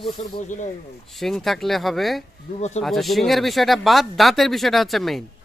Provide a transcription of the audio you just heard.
বছর বয়স হলে। শিং থাকলে হবে। 2 বছর। আচ্ছা, শিংয়ের বিষয়টা বাদ, দাঁতের বিষয়টা হচ্ছে মেইন।